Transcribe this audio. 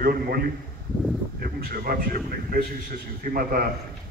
Βιώνουμε όλοι, έχουν ξεβάψει, έχουν εκπέσει σε συνθήματα.